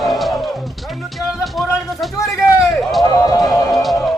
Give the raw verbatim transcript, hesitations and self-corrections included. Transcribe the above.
ಕಣ್ಣು ಕೇಳದ ಪೌರಾಡಳಿತ ಸಚಿವರಿಗೆ.